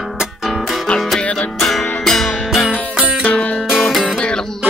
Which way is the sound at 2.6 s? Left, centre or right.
Left.